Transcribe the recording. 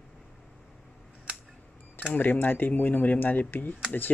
ចឹងម្រាមដៃទី1និងម្រាមដៃទី2ដែលជា